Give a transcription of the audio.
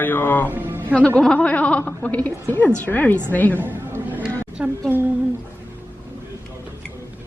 현우 고마워요. What you think that's his name? 짬뽕.